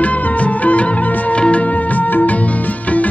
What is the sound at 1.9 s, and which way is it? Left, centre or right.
Music, left.